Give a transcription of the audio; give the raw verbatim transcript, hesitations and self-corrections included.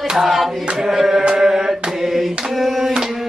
Happy birthday to you.